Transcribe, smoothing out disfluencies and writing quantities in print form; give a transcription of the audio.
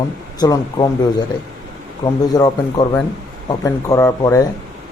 চলুন Chrome browser open করবেন। Open করার পরে